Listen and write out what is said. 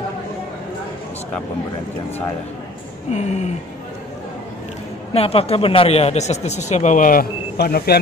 SK pemberhentian saya. Nah, apakah benar ya desas-desusnya bahwa Pak Novian